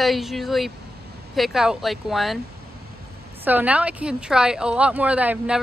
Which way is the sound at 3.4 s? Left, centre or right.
Centre.